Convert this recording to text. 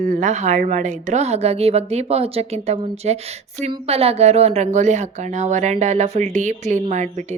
ಹಾಳು ಮಾಡಿದ್ರು. ಹಾಗಾಗಿ ಇವಾಗ ದೀಪ ಹಚ್ಚೋಕ್ಕಿಂತ ಮುಂಚೆ ಸಿಂಪಲಾಗಾರು ಒಂದು ರಂಗೋಲಿ ಹಾಕೋಣ. ವರಂಡ ಎಲ್ಲ full deep clean ಮಾಡಿಬಿಟ್ಟಿದ್ದೆ.